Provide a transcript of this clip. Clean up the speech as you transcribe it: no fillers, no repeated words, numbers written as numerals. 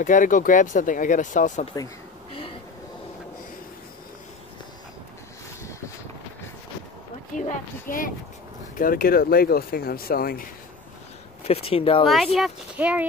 I gotta go grab something. I gotta sell something. What do you have to get? I gotta get a Lego thing I'm selling. $15. Why do you have to carry